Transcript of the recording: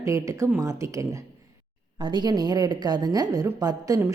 பிளேட்டுக்கு மாற்றிக்கங்க. அதிக நேரம் எடுக்காதுங்க, வெறும் 10 நிமிஷம்.